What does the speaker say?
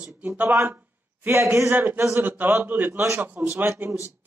طبعا في أجهزة بتنزل التردد 12562.